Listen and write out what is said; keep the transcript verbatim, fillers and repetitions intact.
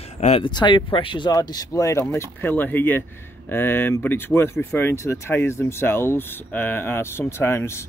Uh, the tyre pressures are displayed on this pillar here, um, but it's worth referring to the tyres themselves, uh, as sometimes